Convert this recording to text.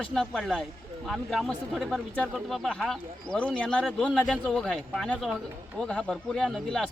प्रश्न पडला आहे. मग आम्ही ग्रामस्थ थोडेफार विचार करतो, बाबा हा वरून येणाऱ्या दोन नद्यांचा ओघ आहे, पाण्याचा ओघ हा भरपूर या नदीला.